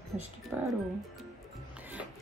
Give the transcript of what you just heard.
Acho que parou.